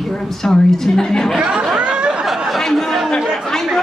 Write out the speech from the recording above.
Here, I'm sorry to I know.